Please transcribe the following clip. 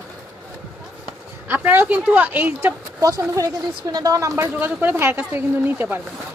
আপনারাও কিন্তু এইটা পছন্দ হলে কিন্তু স্ক্রিনে দেওয়া নাম্বার যোগাযোগ করে ভাইয়ের কাছ থেকে কিন্তু নিতে পারবেন।